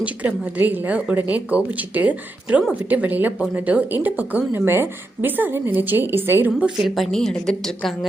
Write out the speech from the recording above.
புரிஞ்சுக்கிற மாதிரி இல்லை. உடனே கோபிச்சுட்டு ரூமை விட்டு வெளியில போனதும் இந்த பக்கம் நம்ம பிசால நினைச்சு இசை ரொம்ப ஃபீல் பண்ணி அழுதுட்டு இருக்காங்க.